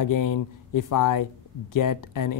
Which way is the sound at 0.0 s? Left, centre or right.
Left.